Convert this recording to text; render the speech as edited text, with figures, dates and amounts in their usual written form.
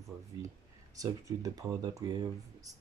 Over V. Substitute the power that we have.